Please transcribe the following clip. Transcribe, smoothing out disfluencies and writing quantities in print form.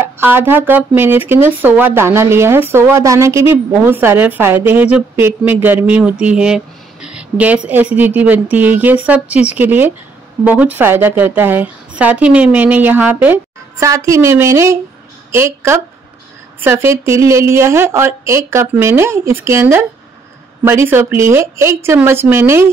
आधा कप मैंने इसके अंदर सोआ दाना लिया है। सोआ दाना के भी बहुत सारे फायदे हैं, जो पेट में गर्मी होती है, गैस एसिडिटी बनती है, ये सब चीज़ के लिए बहुत फ़ायदा करता है। साथ ही में मैंने 1 कप सफ़ेद तिल ले लिया है और 1 कप मैंने इसके अंदर बड़ी सौंफ ली है। 1 चम्मच मैंने